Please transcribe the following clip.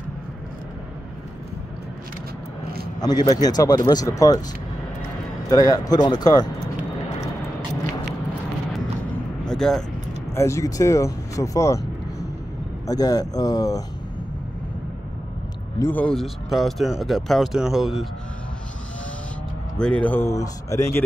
I'm gonna get back here and talk about the rest of the parts that I got put on the car. I got, as you can tell so far, I got new hoses, power steering. I got power steering hoses, radiator hose. I didn't get